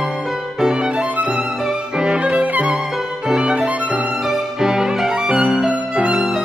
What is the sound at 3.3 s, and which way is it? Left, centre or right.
Violin, centre.